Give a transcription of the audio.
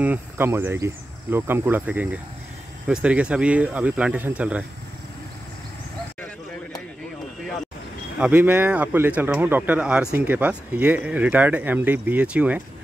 कम हो जाएगी, लोग कम कूड़ा फेंकेंगे। तो इस तरीके से अभी प्लांटेशन चल रहा है। अभी मैं आपको ले चल रहा हूँ डॉक्टर are Singh के पास। ये retired MD BHU हैं।